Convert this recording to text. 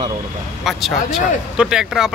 Road पर। अच्छा, तो ट्रैक्टर।